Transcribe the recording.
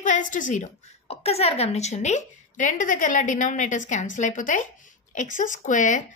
Equals to 0. ఒక్కసారి గమనించండి, రెండు దగ్గర డినామినేటర్స్ క్యాన్సిల్ అయిపోతాయి. X square.